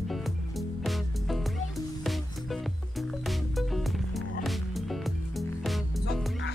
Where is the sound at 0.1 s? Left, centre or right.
Centre.